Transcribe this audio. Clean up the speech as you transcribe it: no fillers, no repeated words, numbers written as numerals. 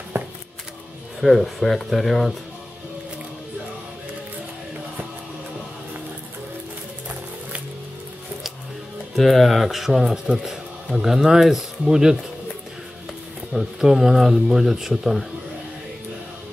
Fear Factory вот. Так, что у нас тут? Agonize будет. Потом у нас будет, что там?